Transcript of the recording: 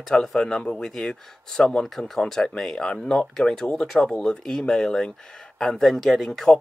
Telephone number with you. Someone can contact me. I'm not going to all the trouble of emailing and then getting